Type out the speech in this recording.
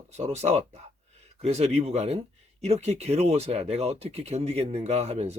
서로 싸웠다. 그래서 리브가는 이렇게 괴로워서야 내가 어떻게 견디겠는가 하면서.